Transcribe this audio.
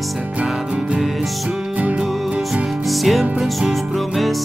Cercado de su luz, siempre en sus promesas.